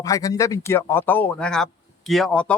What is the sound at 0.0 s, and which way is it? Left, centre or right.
Speech, centre.